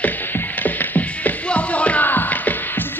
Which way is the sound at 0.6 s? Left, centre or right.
Left.